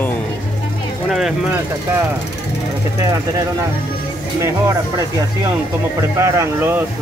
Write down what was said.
Una vez más acá, para que ustedes van a tener una mejor apreciación cómo preparan los